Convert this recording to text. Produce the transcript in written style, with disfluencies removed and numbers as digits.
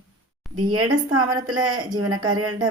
ദിയയുടെ സ്ഥാപനത്തിലെ ജീവനക്കാരികളുടെ.